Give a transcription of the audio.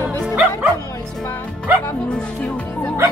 Iubește foarte mult și v-a făcut o surpriză.